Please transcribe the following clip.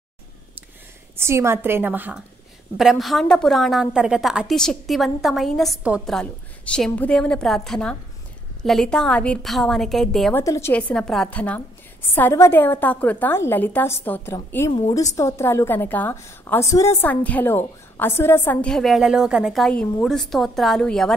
శ్రీమాత్రే నమః. బ్రహ్మాండ పురాణాంతర్గత అతి శక్తివంతమైన స్తోత్రాలు. శంభుదేవుని ప్రార్థన, లలితా ఆవిర్భావానికై దేవతలు చేసిన ప్రార్థన, సర్వదేవతాకృత లలితా స్తోత్రం. ఈ మూడు స్తోత్రాలు కనుక అసుర సంధ్య వేళలో కనుక ఈ మూడు స్తోత్రాలు ఎవరు